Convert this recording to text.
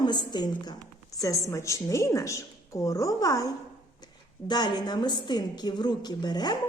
Намистинка – це смачний наш коровай. Далі намистинки в руки беремо.